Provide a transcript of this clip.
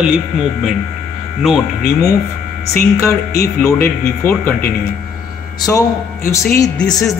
Lift movement. Note, remove sinker if loaded before continuing. So you see, this is